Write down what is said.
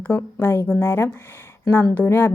വൈകുന്നേരം നന്ദുവിനും.